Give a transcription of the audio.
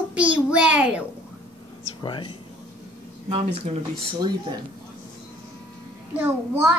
Be well. That's right. Mommy's going to be sleeping. No, what?